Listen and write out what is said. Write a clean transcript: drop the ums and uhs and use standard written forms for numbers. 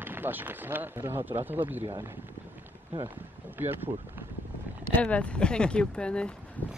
Başkasına rahat rahat alabilir yani. Evet. We are poor. Evet, thank you, Penny.